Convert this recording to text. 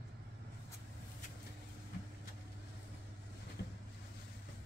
(no speech)